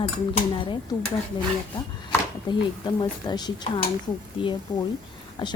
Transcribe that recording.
भाजून घेणार आहे. तूप घातलं मी आता. आता ही एकदम मस्त अशी छान फुगती आहे पोळी. अशा.